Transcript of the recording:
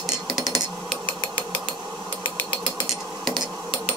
(no speech)